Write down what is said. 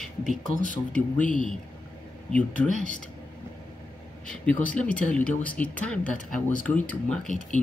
Because of the way you dressed. Because let me tell you, there was a time that I was going to market in